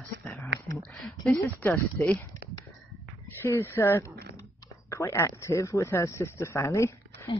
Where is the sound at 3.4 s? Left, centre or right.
Left.